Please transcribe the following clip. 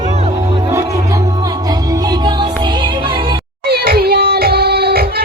బతుకమ్మ తల్లిగా సేవలు. ఉయ్యాలో.